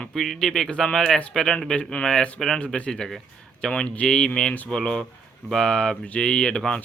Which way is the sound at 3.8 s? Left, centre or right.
Left.